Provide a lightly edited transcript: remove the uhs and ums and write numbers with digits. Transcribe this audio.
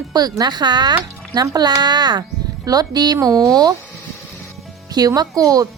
ปึกนะคะ น้ำปลา รสดีหมู ผิวมะกรูด